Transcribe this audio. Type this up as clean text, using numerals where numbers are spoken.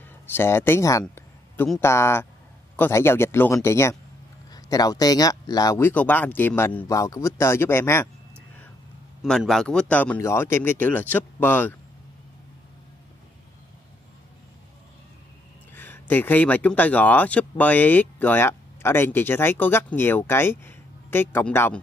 Sẽ tiến hành chúng ta có thể giao dịch luôn anh chị nha. Thì đầu tiên á là quý cô bác anh chị mình vào cái Twitter giúp em ha. Mình vào cái Twitter mình gõ cho em cái chữ là Super. Thì khi mà chúng ta gõ Super EX rồi á, ở đây anh chị sẽ thấy có rất nhiều cái cộng đồng.